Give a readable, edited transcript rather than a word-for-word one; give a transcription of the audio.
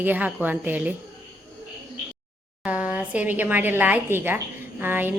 ಹಾಕುವ ಅಂತೇಳಿ. ಸೇಮಿಗೆ ಮಾಡಿ ಎಲ್ಲ ಆಯ್ತು ಈಗ. ಇನ್ನು.